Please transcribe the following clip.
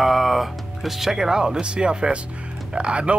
Let's check it out. Let's see how fast. I know.